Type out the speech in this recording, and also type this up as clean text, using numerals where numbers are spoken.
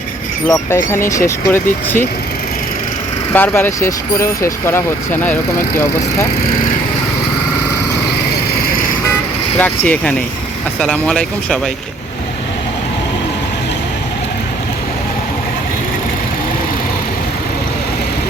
ব্লগটা এখানেই শেষ করে দিচ্ছি। বারবারে শেষ করেও শেষ করা হচ্ছে না, এরকম একটি অবস্থা। রাখছি এখানেই। আসসালামু আলাইকুম সবাইকে।